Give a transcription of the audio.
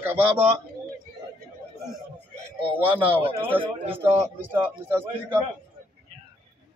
Kababa. Oh, 1 hour. Mr. Speaker.